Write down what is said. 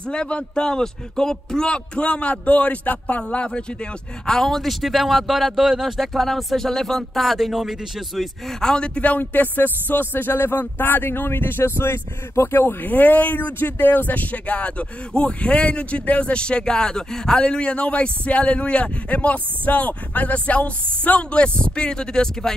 Levantamos como proclamadores da palavra de Deus. Aonde estiver um adorador, nós declaramos, seja levantado em nome de Jesus. Aonde tiver um intercessor, seja levantado em nome de Jesus, porque o reino de Deus é chegado. O reino de Deus é chegado. Aleluia, não vai ser, aleluia, emoção, mas vai ser a unção do Espírito de Deus que vai